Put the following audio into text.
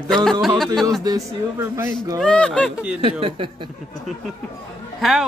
Don't know how to use the silver, my God. I kill you. Help!